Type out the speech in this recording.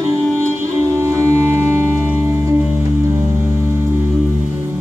(no speech)